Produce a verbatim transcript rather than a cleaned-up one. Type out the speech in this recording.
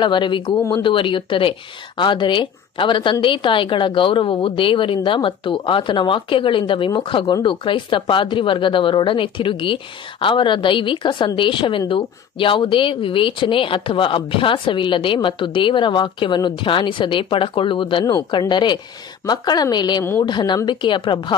ವರೆವಿಗೂ ಮುಂದುವರಿಯುತ್ತದೆ. ಆದರೆ ಅವರ ತಂದೆ ತಾಯಿಗಳ ಗೌರವವು ದೇವರಿಂದ ಮತ್ತು ಆತನ ವಾಕ್ಯಗಳಿಂದ ವಿಮುಖಗೊಂಡು ಕ್ರೈಸ್ತ ಪಾದ್ರಿ ವರ್ಗದವರೊಡನೆ ತಿರುಗಿ ಅವರ ದೈವಿಕ ಸಂದೇಶವೆಂದು ಯಾವುದೇ ವಿವೇಚನೆ ಅಥವಾ ಅಭ್ಯಾಸವಿಲ್ಲದೆ ಮತ್ತು ದೇವರ ವಾಕ್ಯವನ್ನು ಧ್ಯಾನಿಸದೆ ಪಡಕೊಳ್ಳುವುದನ್ನು ಕಂಡರೆ ಮಕ್ಕಳ ಮೇಲೆ ಮೂಢನಂಬಿಕೆಯ ಪ್ರಭಾವ.